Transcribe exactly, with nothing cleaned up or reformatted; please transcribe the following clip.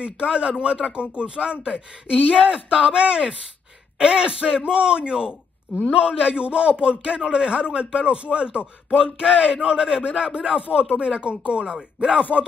A nuestra concursante. Y esta vez ese moño no le ayudó. ¿Por qué no le dejaron el pelo suelto? ¿Por qué no le dejaron? Mira, mira la foto, mira con cola, ve. Mira la foto.